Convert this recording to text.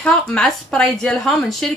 مع سبراي ديالها من شركة.